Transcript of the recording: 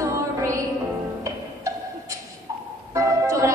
Story. Don't